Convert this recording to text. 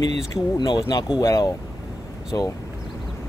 Is cool? No, it's not cool at all. So.